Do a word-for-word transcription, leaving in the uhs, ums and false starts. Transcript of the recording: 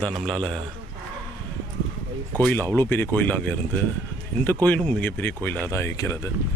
தான் நம்மளால் கோயில் அவ்வளோ பெரிய கோயிலாக இருந்து இந்த கோயிலும் மிகப்பெரிய கோயிலாக தான் இருக்கிறது.